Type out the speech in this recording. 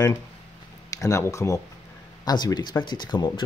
And that will come up as you would expect it to come up, just